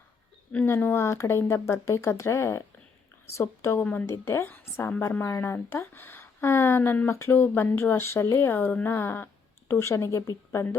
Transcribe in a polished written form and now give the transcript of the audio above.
ನಾನು ಆ ಕಡೆಯಿಂದ ಬರಬೇಕಾದ್ರೆ ಸೊಪ್ಪು ತೊಗೊಂಬಂದಿದ್ದೆ, ಸಾಂಬಾರು ಮಾಡೋಣ ಅಂತ. ನನ್ನ ಮಕ್ಕಳು ಬಂದರು ಅಷ್ಟರಲ್ಲಿ ಅವ್ರನ್ನ ಟ್ಯೂಷನಿಗೆ ಬಿಟ್ಟು ಬಂದು.